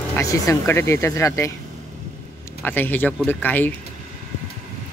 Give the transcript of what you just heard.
अशी संकट देतच राहते. आता ह्याच्या पुढे काही.